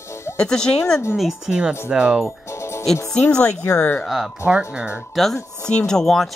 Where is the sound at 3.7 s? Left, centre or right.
Left.